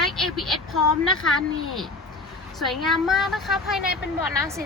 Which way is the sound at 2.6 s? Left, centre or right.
Centre.